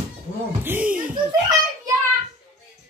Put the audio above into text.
Tamam.